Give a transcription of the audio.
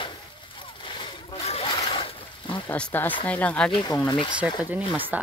Oh, taas-taas na ilang agi kung na-mixer pa dun eh, mas taas.